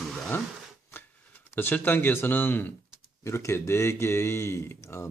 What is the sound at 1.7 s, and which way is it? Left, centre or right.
Speech, left.